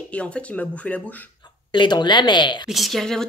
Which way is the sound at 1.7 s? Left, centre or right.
Left.